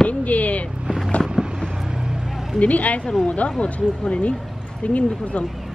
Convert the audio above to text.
Inde. Inde ning ai sa rong da ho chung khore ni. Tingin du khor.